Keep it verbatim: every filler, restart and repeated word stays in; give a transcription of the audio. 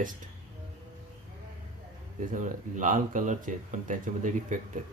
ते सगळं लाल कलरचे आहेत, पण त्याच्यामध्ये डिफेक्ट आहेत.